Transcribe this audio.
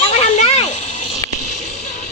เราก็ทำได้